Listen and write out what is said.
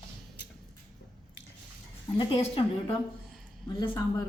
നല്ല ടേസ്റ്റുണ്ട് കേട്ടോ, നല്ല സാമ്പാർ.